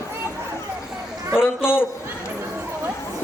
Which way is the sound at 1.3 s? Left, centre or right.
Centre.